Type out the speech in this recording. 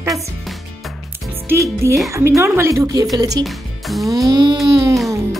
একটা স্টিক দিয়ে আমি নর্মালি ঢুকিয়ে ফেলেছি।